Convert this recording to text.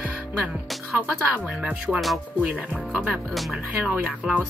เหมือนเขาก็จะเหมือนแบบชวนเราคุยแหละเหมือนก็แบบเหมือนให้เราอยากเล่า